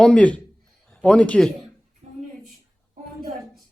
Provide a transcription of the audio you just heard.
11, 12, 13, 14.